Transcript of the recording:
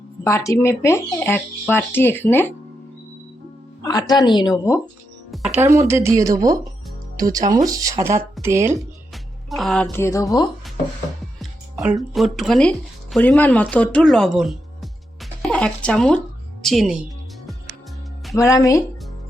বাটি মেপে এক বাটি এখানে আটা নিয়ে নেব। আটার মধ্যে দিয়ে দেবো 2 চামচ সাদা তেল, আর দিয়ে দেবো অল্প একটুখানি পরিমাণ মতো একটু লবণ, 1 চামচ চিনি। এবার আমি